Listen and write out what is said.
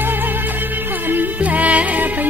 ผันแปรไป